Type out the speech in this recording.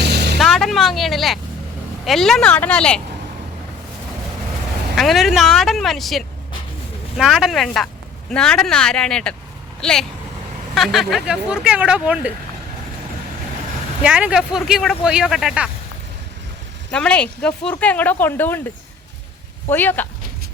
നാടൻ മാങ്ങയാണല്ലേ? എല്ലാം നാടനല്ലേ? അങ്ങനെ ഒരു നാടൻ മനുഷ്യൻ, നാടൻ വേണ്ട, നാടൻ നാരായണേട്ടൻ അല്ലേ? ഗഫൂർക്ക് എങ്ങോട്ടോ പോണ്ട്. ഞാനും ഗഫൂർക്കും കൂടെ പോയി നോക്കട്ടെ. നമ്മളേ ഗഫൂർക്ക് എങ്ങോട്ടോ കൊണ്ടുപോണ്ട്, പോയി നോക്കാം.